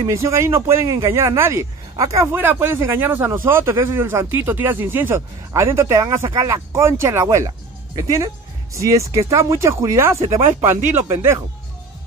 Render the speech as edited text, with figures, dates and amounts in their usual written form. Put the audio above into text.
Dimensión ahí no pueden engañar a nadie. Acá afuera puedes engañarnos a nosotros, ese es el santito, tiras incienso. Adentro te van a sacar la concha en la abuela. ¿Entiendes? Si es que está mucha oscuridad, se te va a expandir lo pendejo.